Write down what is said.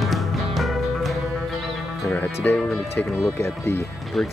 Alright, today we're going to be taking a look at the Briggs